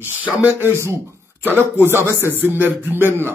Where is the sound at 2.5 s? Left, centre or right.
Right.